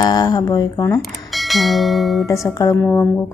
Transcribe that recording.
ହେବ କି କ'ଣ। ଆଉ ଏଇଟା ସକାଳୁ ମୁଁ।